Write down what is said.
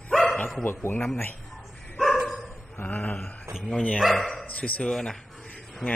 Ở khu vực quận 5 này. Những ngôi nhà xưa xưa nè.